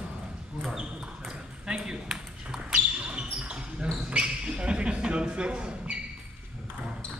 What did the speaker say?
Thank you. 7-6.